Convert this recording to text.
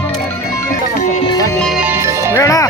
ಹೇಳ.